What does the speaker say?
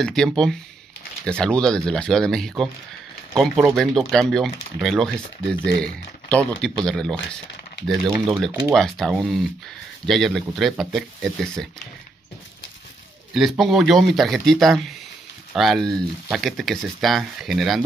El tiempo te saluda desde la Ciudad de México. Compro, vendo, cambio relojes desde todo tipo de relojes, desde un doble Q hasta un Jaeger LeCoultre, Patek, etc. Les pongo yo mi tarjetita al paquete que se está generando.